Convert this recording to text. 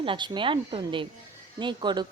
లక్ష్మి అంటుంది. నీ కొడుకు.